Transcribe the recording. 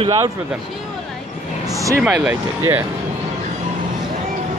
Loud for them. She will like it. She might like it, yeah.